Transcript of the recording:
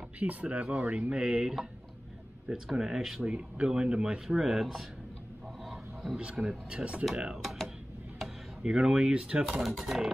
Piece that I've already made that's going to actually go into my threads. I'm just going to test it out. You're going to want to use Teflon tape.